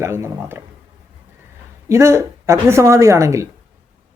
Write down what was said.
മാത്രം. ഇത് അഗ്നിസമാധിയാണെങ്കിൽ.